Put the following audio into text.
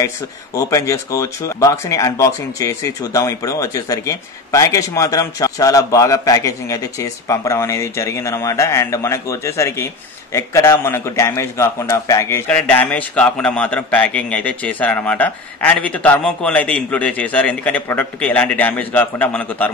Open చేసుకోవచ్చు. Box ని unboxing చేసి చూద్దాం. ఇప్పుడు వచ్చేసరికి ప్యాకేజ్ మాత్రం చాలా బాగా ప్యాకేజింగ్ అయితే చేసి పంపడం అనేది జరిగిందనమాట. అండ్ మనకు వచ్చేసరికి ఎక్కడ మనకు డ్యామేజ్ కాకుండా ప్యాకేజ్, ఎక్కడ డ్యామేజ్ కాకుండా మాత్రం ప్యాకింగ్ అయితే చేశారనమాట. And with thermocol అయితే ఇంక్లూడ్ చేశారు, ఎందుకంటే ప్రొడక్ట్ కి ఎలాంటి డ్యామేజ్ కాకుండా మనకు.